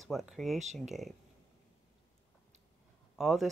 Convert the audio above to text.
What creation gave. All this.